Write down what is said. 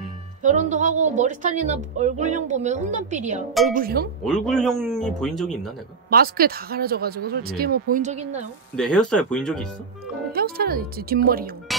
결혼도 하고 머리 스타일이나 얼굴형 보면 훈남삘이야. 얼굴형? 얼굴형이 보인 적이 있나 내가? 마스크에 다 가려져가지고 솔직히 예. 뭐 보인 적 있나요? 내 헤어스타일 보인 적이 있어? 헤어스타일은 있지. 뒷머리형.